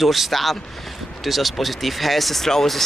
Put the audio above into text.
Doorstaan. Dus dat is positief. Hij is dus trouwens de